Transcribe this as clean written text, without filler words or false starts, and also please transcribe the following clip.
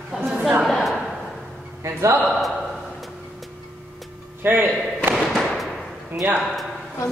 감사합니다. Hands up. Carry it. Yeah.